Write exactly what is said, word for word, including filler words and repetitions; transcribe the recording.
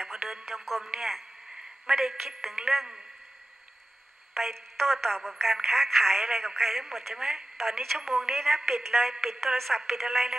พอเดินจงกรมเนี่ย ไม่ได้คิดถึงเรื่อง ไปโต้ตอบกับการค้าขายอะไรกับใครทั้งหมดใช่ไหมตอนนี้ชั่วโมงนี้นะปิดเลยปิดโทรศัพท์ปิดอะไรเลย